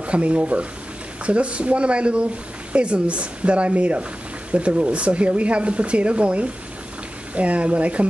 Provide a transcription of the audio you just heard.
Coming over. So that's one of my little isms that I made up with the rules. So here we have the potato going, and when I come